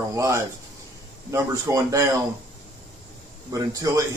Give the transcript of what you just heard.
Own lives. Numbers going down, but until it